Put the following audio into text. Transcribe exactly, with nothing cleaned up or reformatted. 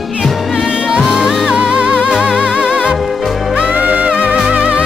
It's love.